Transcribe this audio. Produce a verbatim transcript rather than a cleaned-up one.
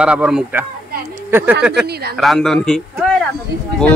আবার মুখটা রান্ধনি।